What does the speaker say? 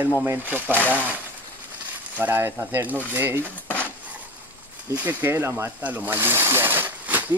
El momento para deshacernos de ello y que quede la mata lo más limpia.